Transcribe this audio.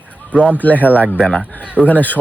Prompt লেখা লাগবে না, ওখানে।